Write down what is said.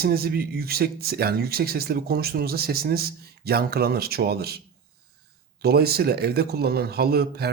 Sesinizi bir yüksek, yani yüksek sesle bir konuştuğunuzda sesiniz yankılanır, çoğalır. Dolayısıyla evde kullanılan halı, perde,